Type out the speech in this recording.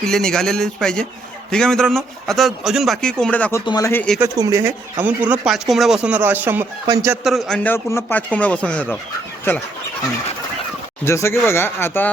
पिल्ले निघालेलेच पाहिजे. ठीक आहे मित्रांनो, आता अजून बाकी कोंबड्या दाखवतो तुम्हाला. हे एकच कोंबडी आहे, आपण पूर्ण पाच कोंबड्या बसवणार आहोत आज. 175 अंड्यावर पूर्ण पाच कोंबड्या बसवणार आहोत. चला. जसं की बघा आता.